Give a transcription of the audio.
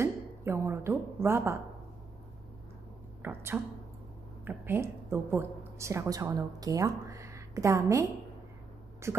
영어로도 robot. 그렇죠? 옆에 로봇이라고 적어 놓을게요. 그 다음에 두